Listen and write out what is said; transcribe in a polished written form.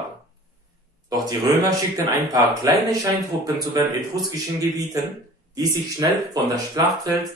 Doch die Römer schickten ein paar kleine Scheintruppen zu den etruskischen Gebieten, die sich schnell von das Schlachtfeld